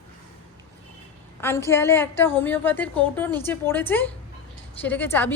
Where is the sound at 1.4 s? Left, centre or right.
Centre.